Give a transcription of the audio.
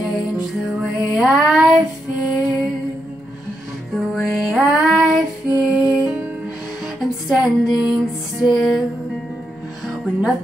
Change the way I feel, the way I feel. I'm standing still when nothing.